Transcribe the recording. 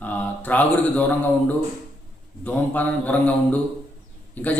త్రాగుడికి దూరంగా ఉండు, ధూమపానానికి దూరంగా ఉండు. ఇంకా.